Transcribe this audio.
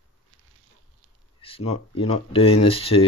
It's not, you're not doing this to